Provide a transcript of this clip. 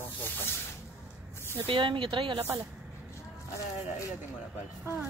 Vamos a buscar. Le pido a Emi que traiga la pala. Ahí la tengo la pala. Ah,